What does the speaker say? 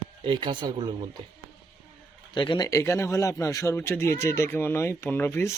এই কাঁচারগুলোর মধ্যে। তো এখানে এখানে হলে আপনার সর্বোচ্চ দিয়েছে এটাকে মনে হয় 15 পিস।